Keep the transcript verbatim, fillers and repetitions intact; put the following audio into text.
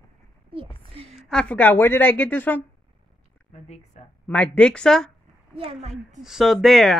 Yes. I forgot, where did I get this from? Medixa. Medixa? Yeah, Medixa. So there,